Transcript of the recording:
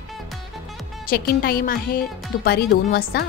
Check in time आहे दुपारी 2 वाजता.